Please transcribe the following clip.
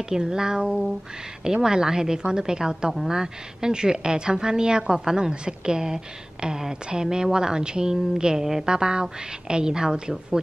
件褸，因為係冷氣地方都比較凍啦，跟住襯翻呢一個粉紅色嘅斜孭 Wallet on Chain 嘅包包，然後條褲。